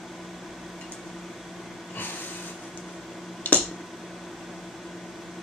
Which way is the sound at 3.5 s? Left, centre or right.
Left.